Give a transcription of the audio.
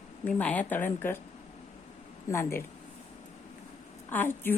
मी माया तळणकर, नांदेड. आज.